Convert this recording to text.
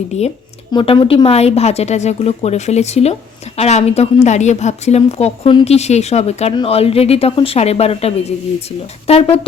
দিয়ে। মোটামুটি মা এই ভাজা টাজাগুলো করে ফেলেছিল, আর আমি তখন দাঁড়িয়ে ভাবছিলাম কখন কি শেষ হবে, কারণ অলরেডি তখন 12:30 বেজে গিয়েছিল। তারপর।